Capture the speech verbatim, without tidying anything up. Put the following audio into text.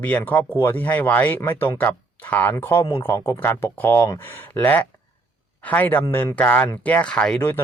เบียนครอบครัวที่ให้ไว้ไม่ตรงกับฐานข้อมูลของกรมการปกครอง และ ให้ดำเนินการแก้ไขด้วยตน